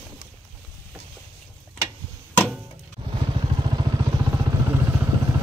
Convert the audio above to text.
(no speech)